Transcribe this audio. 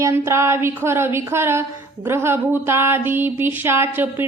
यंत्रा विखर विखर ग्रहभूतादि पिशाच.